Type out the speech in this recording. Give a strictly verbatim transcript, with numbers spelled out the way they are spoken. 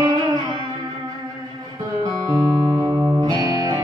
(no speech)